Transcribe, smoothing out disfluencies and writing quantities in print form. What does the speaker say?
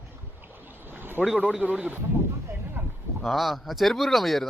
ഓടിക്കോട്ടെ ഓടിക്കോട്ടെ ഓടിക്കോട്ടെ. ആ ചെരുപ്പൂരിടാൻ വയ്യായിരുന്നു.